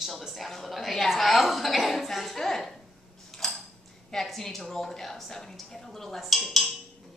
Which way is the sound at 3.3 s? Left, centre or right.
Centre.